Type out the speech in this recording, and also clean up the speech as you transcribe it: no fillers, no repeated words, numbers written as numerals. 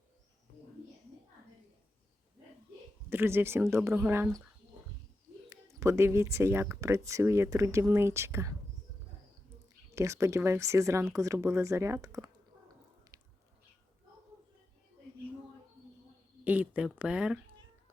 Друзі, всім доброго ранку. Подивіться, як працює трудівничка. Я сподіваюся, всі зранку зробили зарядку. І тепер